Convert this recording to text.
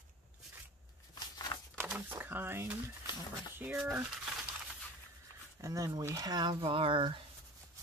This kind over here. And then we have our